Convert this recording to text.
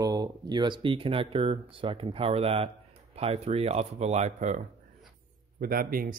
USB connector so I can power that Pi 3 off of a LiPo. With that being